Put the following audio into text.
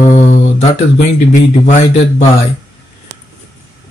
That is going to be divided by